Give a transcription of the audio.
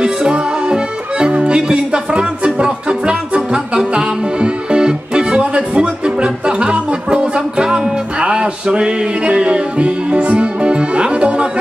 Ich bin der Franz, ich brauch kein Pflanz und kein Tamtam. Ich fahr nicht fort, ich bleib daheim und bloß am Kamm. A schräge Wiesen am Donau.